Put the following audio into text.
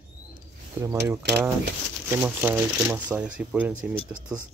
Entre Mario Kart. ¿Qué más hay? ¿Qué más hay? Así por encimita. Estas.